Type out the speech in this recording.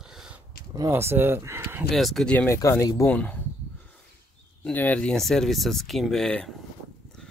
Nu, să vezi cât e mecanic bun. De mergi din service să schimbe.